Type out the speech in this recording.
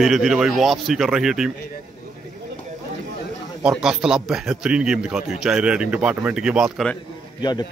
धीरे धीरे भाई वापसी कर रही है टीम और कस्तला बेहतरीन गेम दिखाती हुई, चाहे रेडिंग डिपार्टमेंट की बात करें या।